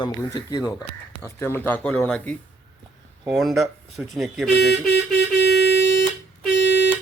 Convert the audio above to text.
നമുക്കൊന്ന് ചെക്ക് ചെയ്ത് നോക്കാം. ഫസ്റ്റ് നമ്മൾ താക്കോൽ ഓണാക്കി ഹോണ്ട സ്വിച്ച് ഞെക്കിയപ്പോഴത്തേക്ക്.